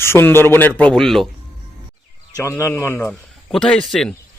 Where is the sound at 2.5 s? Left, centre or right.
Left.